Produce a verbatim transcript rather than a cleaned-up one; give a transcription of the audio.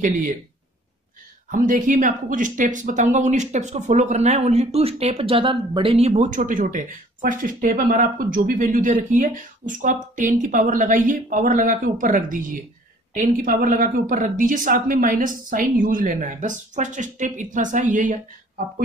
के लिए। हम देखिए, मैं आपको कुछ स्टेप्स बताऊंगा, उन्हीं स्टेप्स को फॉलो करना है। Only to step, ज्यादा बड़े नहीं है, बहुत छोटे छोटे। फर्स्ट स्टेप हमारा, आपको जो भी वैल्यू दे रखी है उसको आप टेन की पावर लगाइए, पावर लगा के ऊपर रख दीजिए, टेन की पावर लगा के ऊपर रख दीजिए, साथ में minus sign use लेना है। बस फर्स्ट स्टेप इतना सा है, ये आपको।